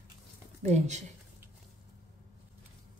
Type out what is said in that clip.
Been sheeg.